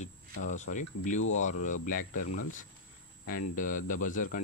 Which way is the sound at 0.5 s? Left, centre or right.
Left.